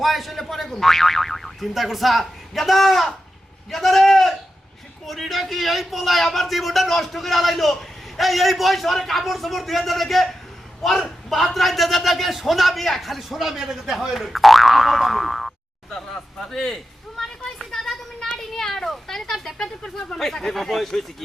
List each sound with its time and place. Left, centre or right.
0.0 s speech: centre
1.7 s a man's voice: centre
15.9 s a sound: centre
19.5 s speech: centre